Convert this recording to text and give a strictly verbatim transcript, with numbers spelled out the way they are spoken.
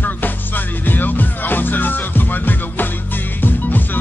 Kirk from Sunnydale. I want to say what's up to my nigga Willie D. I wanna say